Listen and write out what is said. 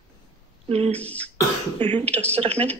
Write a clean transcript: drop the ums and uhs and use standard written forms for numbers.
Жақсы, рахмет.